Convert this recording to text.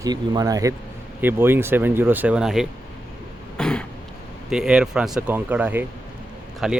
ही विमानं आहेत. हे बोईंग 707 आहे. ते एअर फ्रान्सचं कॉन्कर्ड आहे. खाली.